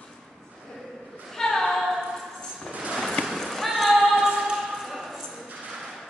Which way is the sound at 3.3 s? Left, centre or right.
Centre.